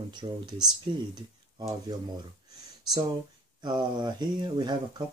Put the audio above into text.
Control the speed of your motor. So here we have a couple.